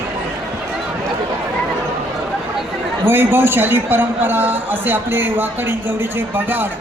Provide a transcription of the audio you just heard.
वैभवशाली परंपरा असे आपले वाकड हिंजवडीचे बगाड.